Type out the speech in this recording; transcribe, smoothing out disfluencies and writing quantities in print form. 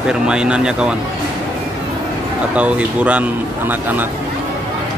Permainannya kawan, atau hiburan anak-anak.